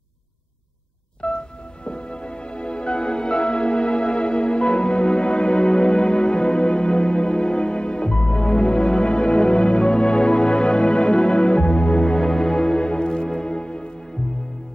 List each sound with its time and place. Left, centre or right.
1.2 s music: left
12.2 s music: centre
12.8 s music: left